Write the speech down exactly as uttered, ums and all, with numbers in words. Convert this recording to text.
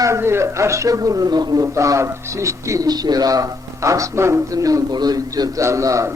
আশরাফুল মখলুকাত, সৃষ্টির সেরা, আসমান তনেও বড় ইজ্জত আল্লাহ।